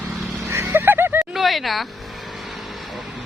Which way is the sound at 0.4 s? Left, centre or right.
Right.